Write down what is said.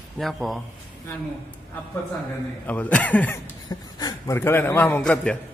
Nyapa? Nganu, abot sanggane. Apa? Mergo nek mah mungkret ya.